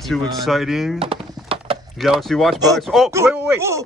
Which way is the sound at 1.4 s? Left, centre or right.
Centre.